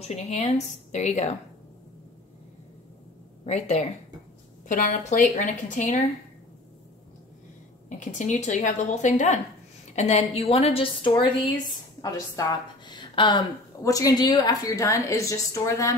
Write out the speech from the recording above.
Between your hands, there you go. Right there. Put on a plate or in a container and continue till you have the whole thing done. And then you want to just store these. I'll just stop. What you're going to do after you're done is just store them.